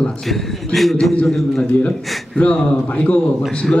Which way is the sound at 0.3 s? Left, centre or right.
Centre.